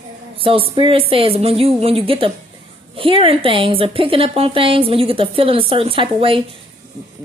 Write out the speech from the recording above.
So Spirit says when you get to hearing things or picking up on things, when you get to feeling a certain type of way,